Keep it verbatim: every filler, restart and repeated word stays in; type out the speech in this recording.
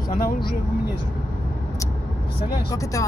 Она уже у меня живет. Представляешь? Как это?